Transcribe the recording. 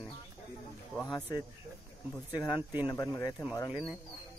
वहाँ से भुलसी खदान 3 नंबर में गए थे मोरंग लेने।